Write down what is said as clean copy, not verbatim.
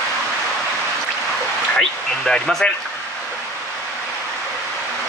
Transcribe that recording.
はい、問題ありません。